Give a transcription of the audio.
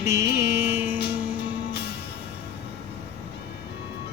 ดี